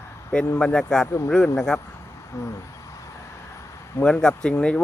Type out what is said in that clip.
เป็นบรรยากาศร่มรื่นนะครับ เหมือนกับสิ่งใน